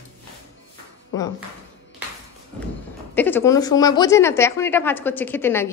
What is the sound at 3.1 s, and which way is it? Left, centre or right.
A woman's voice, centre.